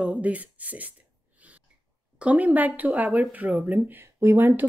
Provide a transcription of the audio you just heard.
This system. Coming back to our problem, we want to